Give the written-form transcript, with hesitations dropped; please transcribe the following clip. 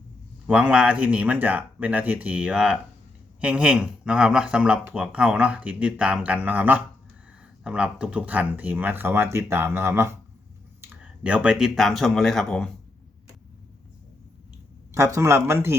หวังว่าอาทิตย์นี้มันจะเป็นอาทิตย์ที่ว่า เฮงๆนะครับเนาะสำหรับพวกเข้าเนาะที่ติดตามกันนะครับเนาะ สำหรับทุกๆท่านที่มาเข้ามาติดตามนะครับเนาะ เดี๋ยวไปติดตามชมกันเลยครับผม ครับสำหรับวันที่